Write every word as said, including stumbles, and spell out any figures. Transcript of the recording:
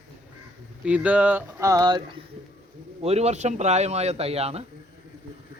ഇത് ആ, ഒരു വർഷം പ്രായമായ തൈയാണ്.